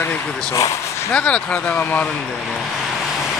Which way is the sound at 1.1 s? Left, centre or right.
Left.